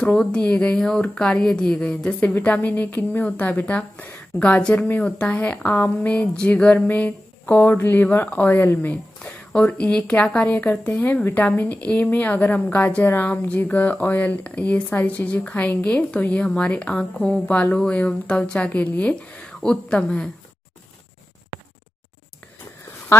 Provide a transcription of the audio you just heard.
स्रोत दिए गए हैं और कार्य दिए गए हैं। जैसे विटामिन ए किन में होता है बेटा? गाजर में होता है, आम में, जिगर में, cod liver oil में। और ये क्या कार्य करते हैं? विटामिन ए में अगर हम गाजर, आम, जिगर, ऑयल ये सारी चीजें खाएंगे तो ये हमारे आंखों, बालों एवं त्वचा के लिए उत्तम है।